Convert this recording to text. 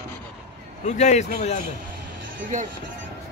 रुक जाइए, इसमें बजा दे, रुक जाइए।